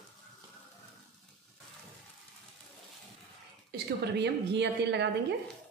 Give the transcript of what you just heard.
इसके ऊपर भी हम घी या तेल लगा देंगे।